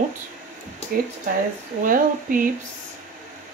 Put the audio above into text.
It as well, peeps.